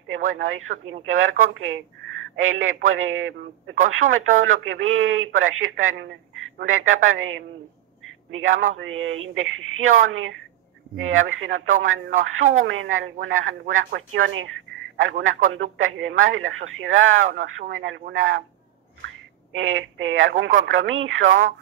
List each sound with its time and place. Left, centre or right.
0.2 s speech: right
2.3 s speech: right
19.5 s speech: right